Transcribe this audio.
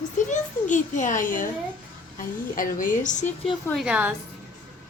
Seviyorsun GTA'yı. Evet. Ay, araba yarışı yapıyor Poyraz.